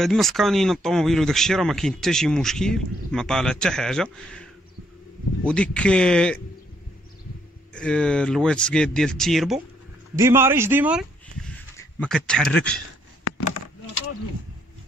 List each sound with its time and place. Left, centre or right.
0.0 s speech: centre
7.7 s a man's voice: centre
13.2 s a sound: left